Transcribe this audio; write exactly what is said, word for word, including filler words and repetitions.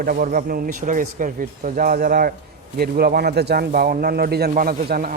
এটা পড়বে আপনার উনিশশো টাকা স্কোয়ার ফিট। তো যারা যারা গেটগুলো বানাতে চান বা অন্যান্য ডিজাইন বানাতে চান।